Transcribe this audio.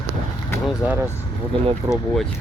Ну, зараз будемо пробувати.